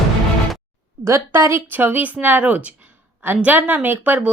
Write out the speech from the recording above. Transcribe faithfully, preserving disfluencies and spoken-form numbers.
ગત તારીખ છવ્વીસના રોજ અંજારના મેઘપર.